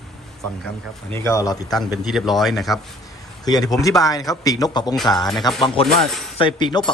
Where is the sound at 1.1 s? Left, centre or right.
Centre.